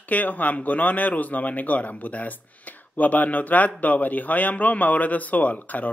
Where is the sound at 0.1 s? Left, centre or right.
Left.